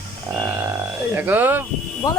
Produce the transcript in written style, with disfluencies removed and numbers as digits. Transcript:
Yakub.